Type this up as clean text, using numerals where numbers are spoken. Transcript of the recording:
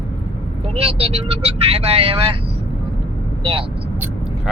ตัวเนี้ยตัวหนึ่งมันก็หายไปใช่ไหม เนี่ย